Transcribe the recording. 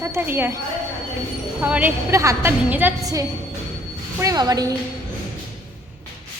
তাড়াতাড়ি আয়। বাবারে, পুরো হাতটা ভেঙে যাচ্ছে। ওরে বাবারে।